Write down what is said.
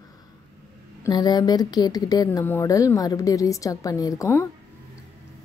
நிறைய பேர் கேட்டுக்கிட்டே இருந்த மாடல் மறுபடியும் ரீஸ்டாக் பண்ணியிருக்கோம்.